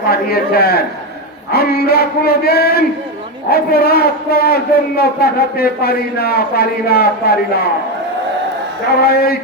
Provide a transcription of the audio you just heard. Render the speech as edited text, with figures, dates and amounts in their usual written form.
পাঠিয়েছেন। আমরা কোনোদিন অপরাধ করার জন্য পাঠাতে পারি না, পারি না, পারি না। যারা এই